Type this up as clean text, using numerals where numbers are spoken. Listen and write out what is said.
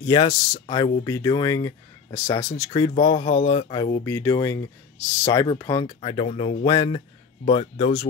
Yes, I will be doing Assassin's Creed Valhalla. I will be doing Cyberpunk. I don't know when, but those